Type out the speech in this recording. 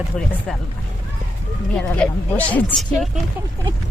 ধরে আছে আলমা, আমি আর আলমান বসেছি।